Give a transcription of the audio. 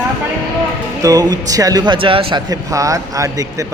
তো উচ্ছে আলু ভাজা, সাথে ভাত, আর দেখতে।